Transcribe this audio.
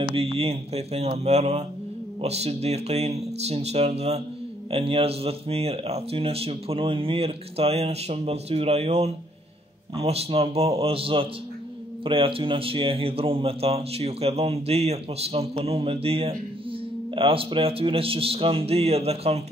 Nebijin, prej pejgamberëve, wa siddiqin, të sinqertëve, e njerëzve të mirë, e atyne që punojnë mirë, këta janë shëmbëlltyra jonë. Mos na bë, o Zot, prej atyne që je hidhru me ta, që ju ke dhonë dije, po s'kan punu me dije, e as prej atyre që s'kan dije dhe kanë.